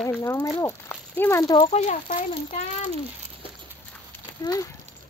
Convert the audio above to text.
เห็นน้องไหมลูก พี่หมันโถก็อยากไปเหมือนกัน ฮะ